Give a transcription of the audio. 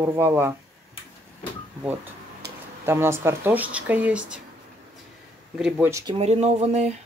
Урвала. Вот. Там у нас картошечка есть. Грибочки маринованные.